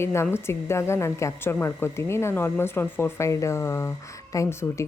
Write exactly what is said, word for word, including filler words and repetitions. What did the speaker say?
ನಮಗೆ ಸಿಕ್ಕಿದಾಗ ನಾನು ಕ್ಯಾಪ್ಚರ್ ಮಾಡ್ಕೋತೀನಿ. ನಾನು ಆಲ್ಮೋಸ್ಟ್ ಒಂದು four five times ಊಟಿಗೆ.